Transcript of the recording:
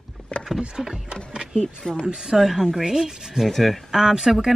Pizza. I'm so hungry. Me too. So we're going